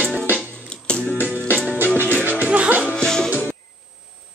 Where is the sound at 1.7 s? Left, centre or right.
Right.